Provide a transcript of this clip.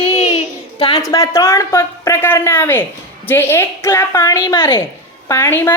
કાચબા ત્રણ પ્રકારના આવે, જે એકલા પાણીમાં રહે, પાણીમાં.